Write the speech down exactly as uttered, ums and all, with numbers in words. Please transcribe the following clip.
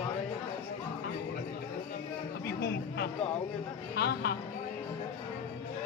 अभी हूँ। हाँ। तो आओगे ना? हाँ हाँ।